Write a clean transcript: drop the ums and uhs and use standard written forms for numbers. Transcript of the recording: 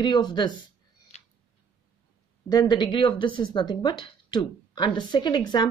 Degree of this, then the degree of this is nothing but 2. And the second example.